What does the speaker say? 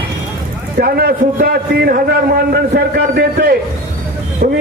त्यांना सुद्धा 3000 मानधन सरकार देते. तुम्ही.